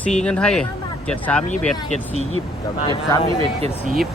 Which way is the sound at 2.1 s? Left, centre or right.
Right.